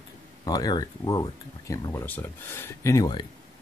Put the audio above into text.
Not Eric, Rurik. I can't remember what I said. Anyway.